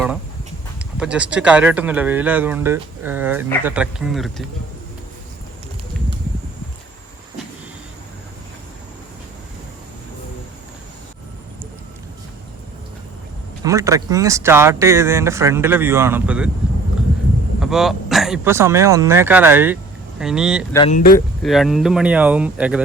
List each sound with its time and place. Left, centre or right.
0.9 s speech: centre
13.7 s speech: centre
17.6 s speech: centre
20.7 s speech: centre
21.2 s speech: centre